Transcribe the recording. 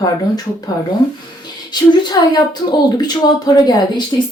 Pardon, çok pardon. Şimdi ritüel yaptın, oldu. Bir çuval para geldi. İşte.